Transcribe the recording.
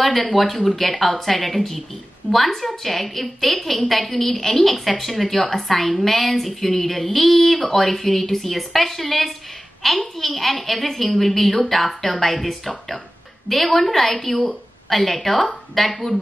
Than what you would get outside at a GP. Once you're checked, if they think that you need any exception with your assignments, if you need a leave or if you need to see a specialist, anything and everything will be looked after by this doctor. They're going to write you a letter that would